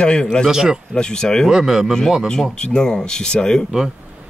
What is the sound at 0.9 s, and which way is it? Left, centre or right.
Speech, centre.